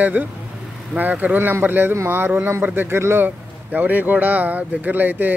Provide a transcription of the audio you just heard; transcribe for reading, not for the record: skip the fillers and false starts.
లేదు, నా యొక్క రోల్ నెంబర్ లేదు. మా రోల్ నెంబర్ దగ్గరలో ఎవరి కూడా దగ్గరలో అయితే.